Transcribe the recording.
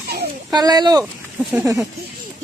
พันธุ์อะไรลูก